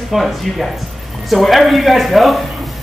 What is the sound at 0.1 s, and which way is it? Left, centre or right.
A man's voice, centre.